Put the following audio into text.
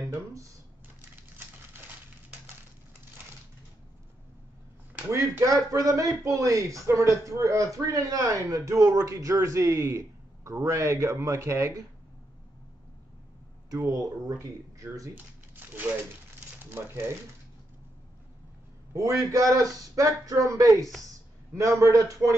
Randoms. We've got for the Maple Leafs, number to 399, dual rookie jersey, Greg McKegg. Dual rookie jersey, Greg McKegg. We've got a Spectrum base, number to 20.